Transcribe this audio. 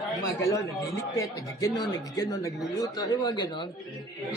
Gumagalaw, nagliligpit, nagaganon, nagaganon, nagluluto, yung mga ganon.